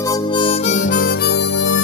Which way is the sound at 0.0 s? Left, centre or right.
Centre.